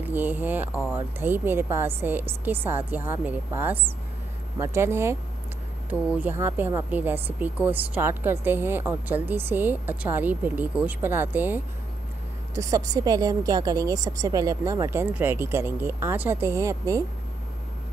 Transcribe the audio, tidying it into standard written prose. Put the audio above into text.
लिए हैं और दही मेरे पास है। इसके साथ यहाँ मेरे पास मटन है। तो यहाँ पे हम अपनी रेसिपी को स्टार्ट करते हैं और जल्दी से अचारी भिंडी गोश्त बनाते हैं। तो सबसे पहले हम क्या करेंगे, सबसे पहले अपना मटन रेडी करेंगे। आ जाते हैं अपने।